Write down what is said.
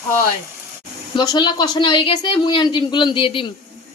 হয়। মশলা কষানো হয়ে গেছে, মুই এখন ডিমগুলো দিয়ে দিম।